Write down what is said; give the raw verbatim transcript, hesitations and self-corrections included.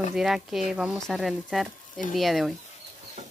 Nos dirá qué vamos a realizar el día de hoy.